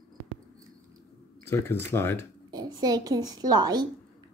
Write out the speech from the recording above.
So it can slide. So it can slide.